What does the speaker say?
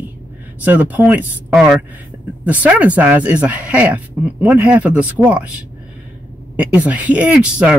So the points are, the serving size is a half, one half of the squash. It's a huge serving.